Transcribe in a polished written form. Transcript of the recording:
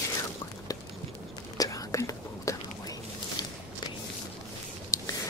I'm going to drag and pull them away. Okay.